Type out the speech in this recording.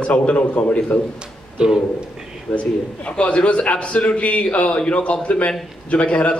Out and out comedy film, तो वैसे ही है। Of course, it was absolutely compliment जो मैं कह रहा था।